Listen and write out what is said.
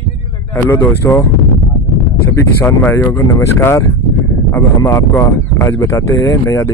Hello दोस्तों, सभी किसान भाइयों को नमस्कार। अब हम आपको आज बताते हैं नया।